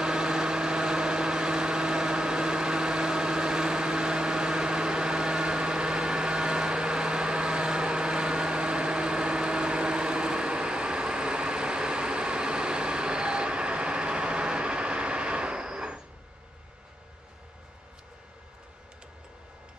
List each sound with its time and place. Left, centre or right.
0.0 s vehicle: centre